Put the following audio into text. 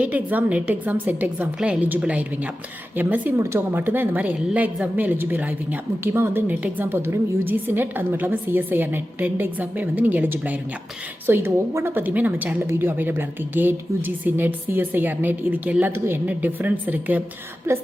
GATE exam, NET exam, SET எக்ஸாம்க்குலாம் eligible ஆயிருவீங்க. MSc முடிச்சவங்க மட்டும்தான் இந்த மாதிரி எல்லா எக்ஸாமுமே எலிஜிபிள் ஆயிருவீங்க. முக்கியமாக வந்து நெட் எக்ஸாம் பொறுத்தவரையும் யூஜிசி நெட், அது மட்டும் இல்லாமல் சிஎஸ்ஐஆர் நெட், ரெண்டு எக்ஸாமுமே வந்து நீங்கள் எலிஜிபிள் ஆயிருவீங்க. ஸோ இது ஒவ்வொன்றை பற்றியுமே நம்ம சேனலில் வீடியோ அவைலபிளாக இருக்குது. Gate, UGC net, CSIR net, இதுக்கு எல்லாத்துக்கும் என்ன டிஃப்ரென்ஸ் இருக்குது, ப்ளஸ்.